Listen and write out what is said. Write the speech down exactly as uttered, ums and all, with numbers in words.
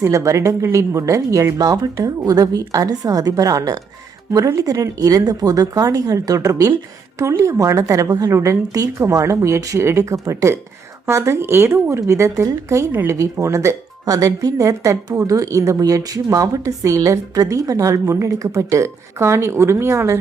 சில வருடங்களின் முன்னர் யாழ் மாவட்ட உதவி அரசு அதிபரான முரளிதரன் இருந்தபோது காணிகள் தொடர்பில் துல்லியமான தரவுகளுடன் தீர்க்கமான முயற்சி எடுக்கப்பட்டு அது ஏதோ ஒரு விதத்தில் கை நழுவி போனது. அதன் பின்னர் தற்போது இந்த முயற்சி மாவட்ட செயலர் பிரதீபனால் முன்னெடுக்கப்பட்டு காணி உரிமையாளர்.